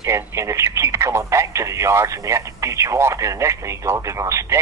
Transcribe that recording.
And if you keep coming back to the yards and they have to beat you off, then the next thing you go, they're going to stay.